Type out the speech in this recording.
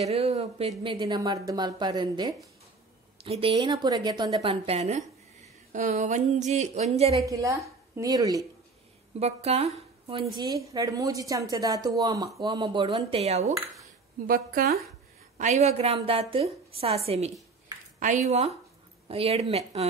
ಪೆದ್ಮೆ ದಿನ ಮರ್ದ್ ಮಲ್ಪರಂದೆ ಇದೇನ ಪೂರ ಗೆತ್ತೊಂದೆ ಪನ್ಪ್ಯಾನ್. ಒಂಜಿ 1.5 ಕಿಲ ನೀರುಳ್ಳಿ, ಬೊಕ್ಕ ಒಂಜಿ 2-3 ಚಮಚದಾತು ಓಮ ಓಮ ಬೋಡು ಒಂತೆ ಯಾವು, ಬೊಕ್ಕ 50 ಗ್ರಾಮ್ ದಾತು ಸಾಸೆಮಿ, 50 ಎಡ್ಮೆ.